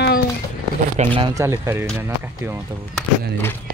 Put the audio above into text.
ଦରକାର ନା, ଚାଲି ପାରିବିନି ନା, କାଟିବ ମତେ ବହୁତ ଜାଣିବି।